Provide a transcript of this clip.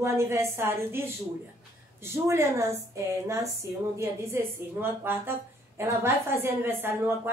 O aniversário de Júlia. Júlia nasceu no dia 16, numa quarta. Ela vai fazer aniversário numa